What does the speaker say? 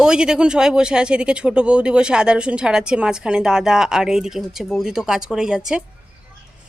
ওই যে দেখুন সবাই বসে আছে, এদিকে ছোট বৌদি বসে আদা রসুন ছাড়াচ্ছে, মাঝখানে দাদা, আর এইদিকে হচ্ছে বৌদি তো কাজ করেই যাচ্ছে।